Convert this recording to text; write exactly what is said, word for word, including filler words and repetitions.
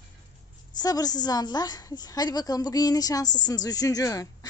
Sabırsızlandılar. Hadi bakalım, bugün yine şanslısınız. Üçüncü öğün.